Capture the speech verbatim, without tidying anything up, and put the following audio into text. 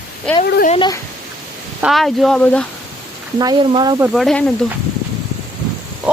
એવડું હે ને. આ જો, આ બધા નારિયેળ મારા ઉપર પડે ને તો.